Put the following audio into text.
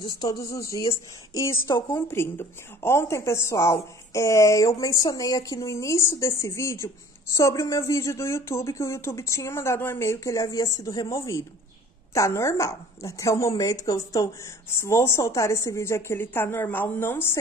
Todos os dias e estou cumprindo. Ontem, pessoal, eu mencionei aqui no início desse vídeo sobre o meu vídeo do YouTube, que o YouTube tinha mandado um e-mail que ele havia sido removido. Tá normal. Até o momento que eu vou soltar esse vídeo aqui, ele tá normal, não sei.